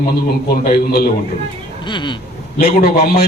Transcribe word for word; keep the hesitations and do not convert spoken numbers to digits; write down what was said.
మందులు కొనుక్కోవాలంటే ఐదు వందలే ఉంటాడు. లేకుంటే ఒక అమ్మాయి.